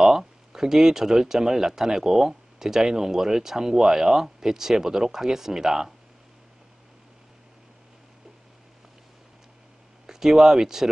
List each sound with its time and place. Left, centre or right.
0.0 s speech: centre
10.0 s speech: centre